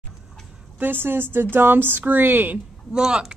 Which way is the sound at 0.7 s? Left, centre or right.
Right.